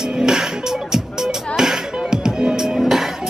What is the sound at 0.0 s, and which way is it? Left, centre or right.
Music, centre.